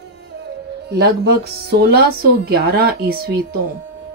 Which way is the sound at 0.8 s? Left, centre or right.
Right.